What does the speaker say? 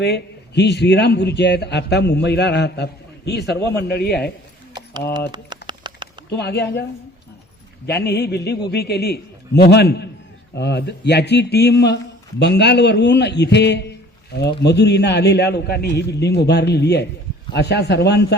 ही श्रीरामपूरची आहेत, आता मुंबईला राहतात. ही सर्व मंडळी आहे. तुम आगे आ जा. ज्यांनी ही बिल्डिंग उभी केली, मोहन, याची टीम बंगालवरून इथे मजुरीनं आलेल्या लोकांनी ही बिल्डिंग उभारलेली आहे. अशा सर्वांचा.